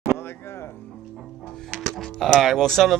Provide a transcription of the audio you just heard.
Oh my God. All right, well, son of.